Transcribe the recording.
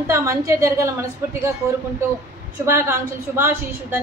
అంతా మంచి జరగాలని మనస్ఫూర్తిగా కోరుకుంటూ శుభాకాంక్షలు, శుభాశీస్సులు.